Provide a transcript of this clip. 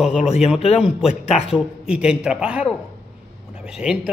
Todos los días no te da un puestazo y te entra pájaro. Una vez entra.